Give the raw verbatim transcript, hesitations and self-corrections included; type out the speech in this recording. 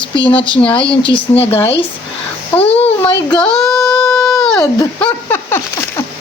Spinach niya, yung cheese niya, guys. Oh my God!